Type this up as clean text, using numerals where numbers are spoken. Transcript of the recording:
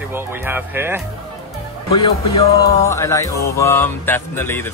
What we have here. Puyo Puyo, I like all of them. Definitely the